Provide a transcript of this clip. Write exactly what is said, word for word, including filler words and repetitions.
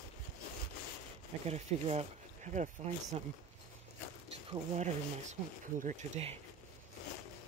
I gotta figure out, I gotta find something to put water in my swamp cooler today.